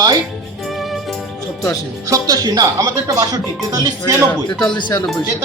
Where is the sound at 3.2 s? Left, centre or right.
Right.